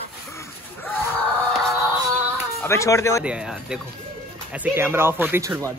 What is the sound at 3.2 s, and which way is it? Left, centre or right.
Speech, centre.